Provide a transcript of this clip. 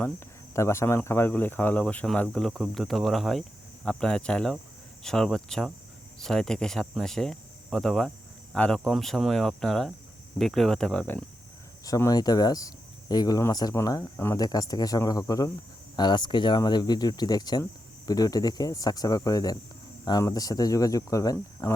তা বাসামান খাবারগুলি খাওয়ালে অবশ্য মাছগুলো খুব দ্রুত বড় হয়। আপনারা চাইলেও সর্বোচ্চ 6 থেকে 7 মাসে অথবা আরও কম সময়েও আপনারা বিক্রি করতে পারবেন। সম্মানিত ব্যাস, এইগুলো মাছের পোনা আমাদের কাছ থেকে সংগ্রহ করুন। আর আজকে যারা আমাদের ভিডিওটি দেখছেন, ভিডিওটি দেখে সাবস্ক্রাইব করে দেন আর আমাদের সাথে যোগাযোগ করবেন।